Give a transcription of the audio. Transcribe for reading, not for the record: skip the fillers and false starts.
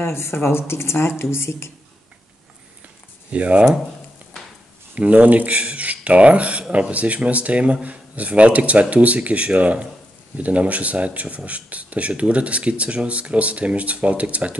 Verwaltung 2000? Ja, noch nicht stark, aber es ist mir ein Thema. Also Verwaltung 2000 ist ja, wie der Name schon sagt, schon fast, das ist ja durch, das gibt es ja schon. Das grosse Thema ist die Verwaltung 2000.